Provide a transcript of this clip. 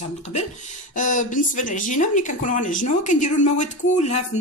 من قبل. بالنسبة للعجينه ملي كنكونوا غنعجنوها كنديروا المواد كلها في.